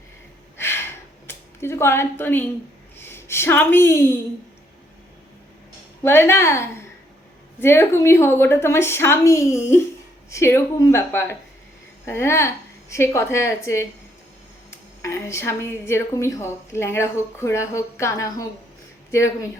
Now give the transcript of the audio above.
কিছু করার তো নেই। স্বামী বলে না, যেরকমই হোক ওটা তোমার স্বামী, সেরকম ব্যাপার, তাই না? সে কথায় আছে, স্বামী যেরকমই হোক, ল্যাংড়া হোক, খোড়া হোক, কানা হোক, যেরকমই।